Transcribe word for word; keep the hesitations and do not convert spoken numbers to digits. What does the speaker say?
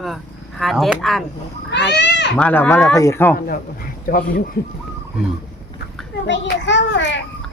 ห้าเจ็ดอันห้า มาแล้วมาแล้วพระเอกเข้า จอบอยู่ อืม ไปอยู่ข้างมา